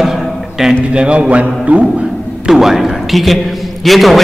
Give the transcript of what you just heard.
10 की जगह 1 2 2 आएगा, ठीक है। ये तो हो गई।